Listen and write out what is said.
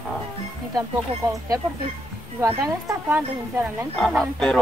Ni tampoco con usted, porque lo andan estafando, sinceramente. Ajá, pero.